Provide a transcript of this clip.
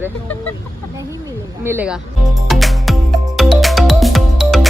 नहीं मिलेगा. मिलेगा.